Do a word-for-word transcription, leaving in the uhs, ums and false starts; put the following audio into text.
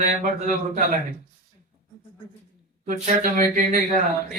ఏం పడుతుందో ఉరకాలని. వచ్చి అడ్డం పెట్టిండు ఇక.